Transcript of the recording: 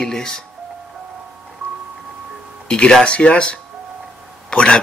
Y gracias por